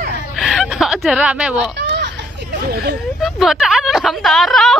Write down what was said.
Kok rame, Bu. Botak lamtoro.